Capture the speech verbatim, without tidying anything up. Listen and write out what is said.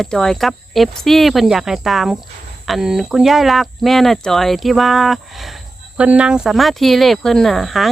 จอยกับ FC เพิ่นอยากให้ตาม อันคุณยายรักแม่น่ะจอยที่ว่า เพิ่นนั่งสมาธิเลขเพิ่นน่ะหา